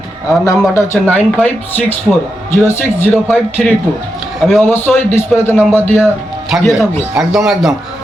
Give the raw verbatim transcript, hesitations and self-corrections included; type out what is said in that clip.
আর নাম্বারটা হচ্ছে nine five six four zero six zero five three two। আমি অবশ্যই ডিসপ্লেতে নাম্বার দিয়ে দিয়ে থাকবে। থাকবো। একদম একদম।